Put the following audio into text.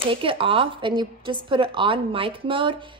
Take it off and you just put it on mic mode.